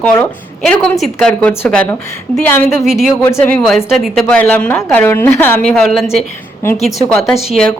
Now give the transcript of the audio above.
করো, এরকম চিৎকার করছো কেন? দিয়ে আমি তো ভিডিও করছি, আমি ভয়েসটা দিতে পারলাম না, কারণ আমি ভাবলাম যে কিছু কথা শেয়ার।